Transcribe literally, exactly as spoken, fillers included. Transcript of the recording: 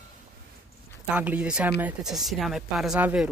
Tak lidi, teď se, dáme, teď se si dáme pár závěrů.